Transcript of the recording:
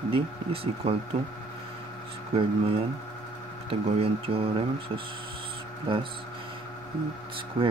D is equal to, squared mo yan, Pythagorean theorem, so plus 8 squared.